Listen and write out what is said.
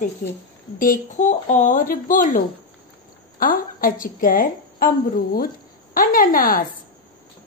देखिए, देखो और बोलो। अ अजगर, अमरूद, अनानास।